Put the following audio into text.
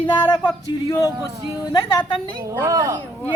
કિનારે કોક ચીરીઓ ઘોસ્યું નહીં દાંતણની.